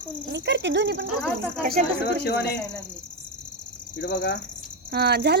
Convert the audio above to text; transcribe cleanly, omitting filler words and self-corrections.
मी करते दोन्ही पण करते. कशाला तसं? इकडे बघ शिवानी, इकडे बघा. हा, झालं.